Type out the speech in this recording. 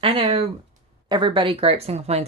I know everybody gripes and complains.